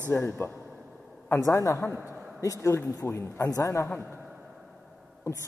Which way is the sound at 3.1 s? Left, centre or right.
Left.